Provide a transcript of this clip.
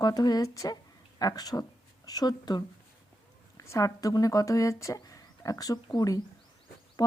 কত হয়ে যাচ্ছে? 170। 60 দুগুণে কত হয়ে যাচ্ছে? 120।